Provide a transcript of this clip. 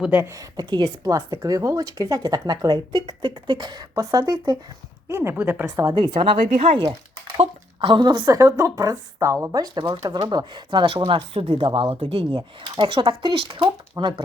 Буде такі є пластикові голочки, взяти так наклеїти, тик-тик-тик, посадити, і не буде приставати. Дивіться, вона вибігає, хоп, а воно все одно пристало. Бачите, бабушка зробила. Це треба, щоб вона сюди давала, тоді ні. А якщо так трішки, хоп, воно й.